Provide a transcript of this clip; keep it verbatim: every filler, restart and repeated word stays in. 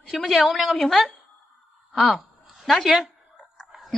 行不行？我们两个平分。好，那行。